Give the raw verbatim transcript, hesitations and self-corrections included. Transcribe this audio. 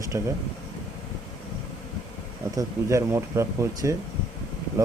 টাকা। অর্থাৎ পূজার মোট প্রাপ্য হচ্ছে।